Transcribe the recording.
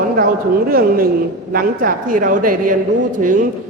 เราถึงเรื่องหนึ่งหลังจากที่เราได้เรียนรู้ถึง